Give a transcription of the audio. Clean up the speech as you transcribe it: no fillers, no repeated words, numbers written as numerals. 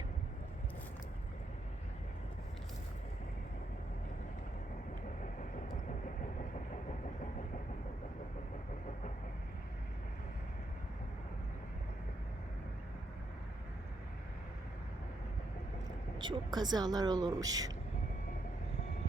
Çok kazalar olurmuş.